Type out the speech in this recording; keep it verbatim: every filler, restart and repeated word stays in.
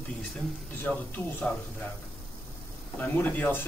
Diensten dezelfde tools zouden gebruiken. Mijn moeder die als